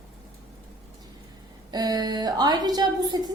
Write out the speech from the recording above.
Ayrıca bu setin